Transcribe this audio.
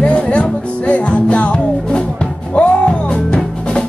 Can't help but say hot dog. Oh!